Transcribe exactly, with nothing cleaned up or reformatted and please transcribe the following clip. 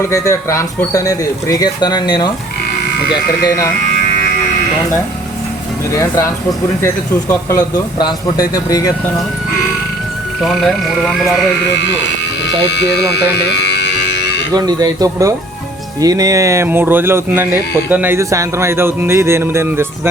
అయితే ట్రాన్స్పోర్ట్ అనేది ఫ్రీగా ఇస్తానండి నేను మీకు ఎక్కడికైనా. చూడండి, మీరు ఏం ట్రాన్స్పోర్ట్ గురించి అయితే చూసుకోక్కర్లేదు, ట్రాన్స్పోర్ట్ అయితే ఫ్రీగా ఇస్తాను. చూడండి, మూడు వందల అరవై ఐదు రోజులు ఈ టైప్ గేదెలు ఉంటాయండి. ఇదిగోండి, ఇది అయితే ఇప్పుడు ఈయన మూడు రోజులు అవుతుందండి. పొద్దున్న ఐదు, సాయంత్రం ఐదు అవుతుంది. ఇది ఎనిమిది ఎనిమిది ఇస్తుంది.